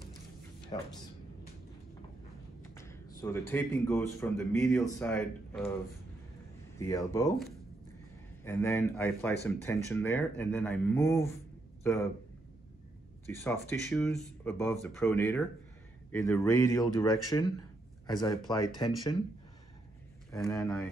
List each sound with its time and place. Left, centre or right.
0.7 s speech: centre
2.7 s speech: centre
6.8 s speech: centre
13.4 s speech: centre
20.2 s speech: centre